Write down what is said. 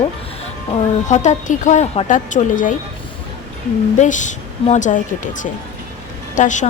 হঠাৎ ঠিক হয়, হঠাৎ চলে যাই। বেশ মজায় কেটেছে। তার সঙ্গে।